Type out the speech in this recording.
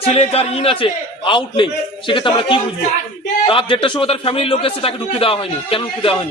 ছেলে যার ইন আছে, আউট নেই, সেক্ষেত্রে আমরা কি বুঝবো? রাত 1:30টার সময় তার ফ্যামিলির লোক এসেছে, তাকে ঢুকতে দেওয়া হয়নি। কেন ঢুকতে দেওয়া হয়নি?